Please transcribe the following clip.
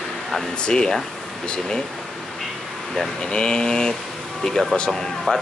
ANSI ya di sini. Dan ini 304.